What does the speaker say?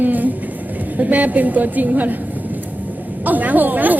แม่ปิมตัวจริงพอละ โอ้โห